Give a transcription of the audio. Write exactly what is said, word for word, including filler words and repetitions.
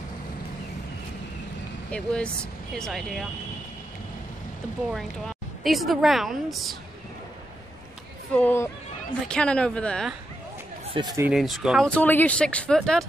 It was his idea. The boring dwarf. These are the rounds for the cannon over there. fifteen inch gun. How tall are you? Six foot, Dad?